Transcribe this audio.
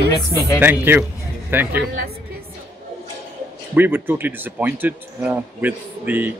It makes me happy. Thank you. Thank you. We were totally disappointed with the